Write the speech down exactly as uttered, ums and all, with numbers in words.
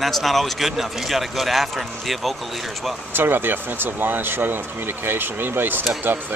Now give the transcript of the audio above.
That's not always good enough. You got to go after and be a vocal leader as well. Talk about the offensive line struggling with communication. If anybody stepped up there.